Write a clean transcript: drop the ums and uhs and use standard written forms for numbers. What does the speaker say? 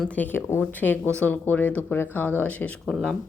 থেকে উঠে গোসল করে দুপুরে খাওয়া দাওয়া শেষ করলাম।